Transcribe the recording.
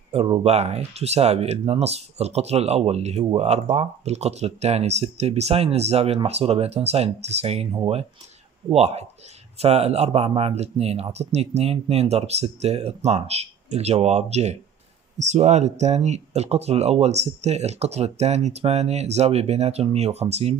الرباعي تساوي قلنا نصف القطر الأول اللي هو 4 بالقطر الثاني 6 ب sine الزاوية المحصورة بيناتهم، sine 90 هو 1، فالأربعة مع الاثنين عطتني 2، 2 ضرب 6 12، الجواب J. السؤال الثاني، القطر الأول 6، القطر الثاني 8، زاوية بيناتهم 150.